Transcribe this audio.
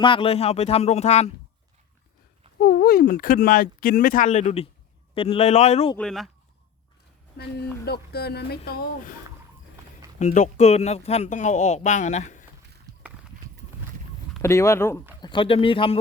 มากเลย เอาไปทำโรงทาน อุ้ย มันขึ้นมากินไม่ทันเลยดูดิ เป็นร้อยๆ ลูกเลยนะ มันดกเกินมันไม่โต มันดกเกินนะทุกท่าน ต้องเอาออกบ้างอะนะ พอดีว่าเขาจะมีทำ